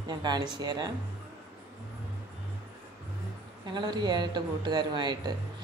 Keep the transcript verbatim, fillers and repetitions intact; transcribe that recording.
ഞാൻ കാണിച്ചു തരാം. ഞങ്ങളൊരു ഏഴെട്ട് കൂട്ടുകാരുമായിട്ട്.